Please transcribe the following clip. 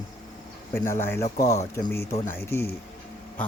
เป็นอะไรแล้วก็จะมีตัวไหนที่